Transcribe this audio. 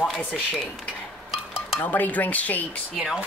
It's a shake. Nobody drinks shakes, you know.